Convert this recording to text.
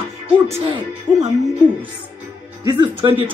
Uthe ungambuzi. This is 20.